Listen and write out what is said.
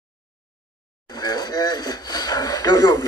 예. 여기.